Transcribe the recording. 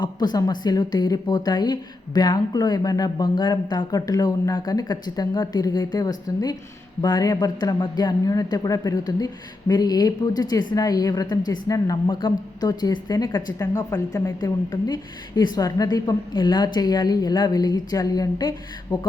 అప్పు సమస్యలు తీరిపోతాయి. బ్యాంకులో ఏమైనా బంగారం తాకట్టులో ఉన్నా కానీ ఖచ్చితంగా తిరిగి అయితే వస్తుంది. భార్యాభర్తల మధ్య అన్యోన్యత కూడా పెరుగుతుంది. మీరు ఏ పూజ చేసినా, ఏ వ్రతం చేసినా నమ్మకంతో చేస్తేనే ఖచ్చితంగా ఫలితం అయితే ఉంటుంది. ఈ స్వర్ణదీపం ఎలా చేయాలి, ఎలా వెలిగించాలి అంటే ఒక